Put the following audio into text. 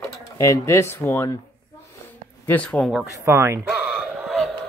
And this one works fine.